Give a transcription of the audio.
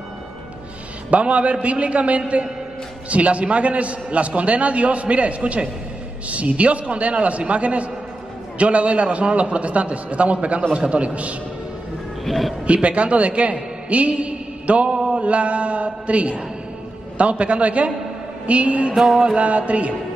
Vamos a ver bíblicamente si las imágenes las condena Dios. Mire, escuche, si Dios condena las imágenes, yo le doy la razón a los protestantes. Estamos pecando los católicos. ¿Y pecando de qué? Idolatría. ¿Estamos pecando de qué? Idolatría.